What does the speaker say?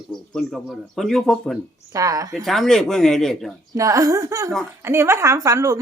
เพิ่นก็บ่ได้เพิ่นอยู่พบเพิ่น ค่ะ ไปถามเลขเพิ่นให้เลขจ้ะ เนาะ เนาะ อันนี้มาถามฝันลูก